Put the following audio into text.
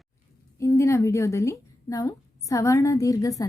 ಇಂದಿನ ವಿಡಿಯೋದಲ್ಲಿ ನಾವು ಸವರ್ಣ ದೀರ್ಘ.